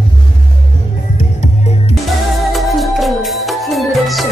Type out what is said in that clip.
Fikri Sindurekso.